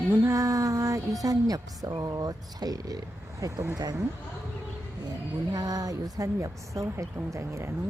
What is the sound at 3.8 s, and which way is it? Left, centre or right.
Speech, right.